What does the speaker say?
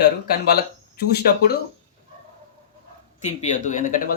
కానీ వాళ్ళకి చూసేటప్పుడు తినిపించద్దు, ఎందుకంటే వాళ్ళు.